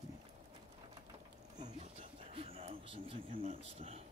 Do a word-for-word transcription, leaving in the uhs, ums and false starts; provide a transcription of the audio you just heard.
I'll put that there for now because I'm thinking that's the.